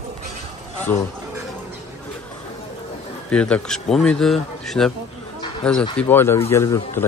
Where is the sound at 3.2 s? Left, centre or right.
Centre.